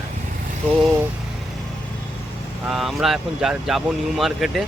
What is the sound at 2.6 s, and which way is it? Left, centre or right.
Speech, centre.